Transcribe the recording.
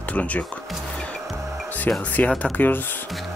Turuncu yok. Siyahı siyaha takıyoruz.